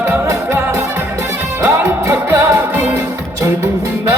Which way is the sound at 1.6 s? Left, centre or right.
Right.